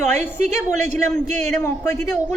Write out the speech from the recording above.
জয়শ্রীকে বলেছিলাম যে এরম অক্ষয় তিথি, ও।